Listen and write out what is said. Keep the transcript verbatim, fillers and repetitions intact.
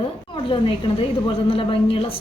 Model വന്നേക്കുന്നത് ഇതുപോലത്തെ നല്ല ഭംഗിയുള്ള.